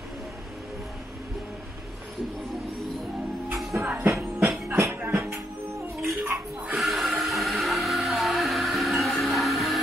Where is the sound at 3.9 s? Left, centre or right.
Right.